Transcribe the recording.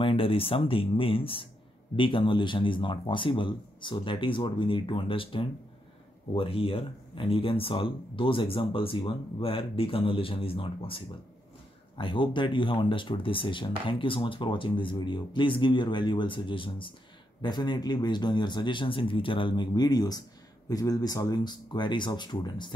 Remainder is something means deconvolution is not possible. So that is what we need to understand over here, and you can solve those examples even where deconvolution is not possible. I hope that you have understood this session. Thank you so much for watching this video. Please give your valuable suggestions. Definitely based on your suggestions in future I'll make videos which will be solving queries of students.